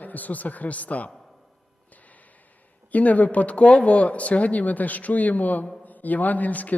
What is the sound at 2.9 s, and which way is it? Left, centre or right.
A man's voice, left.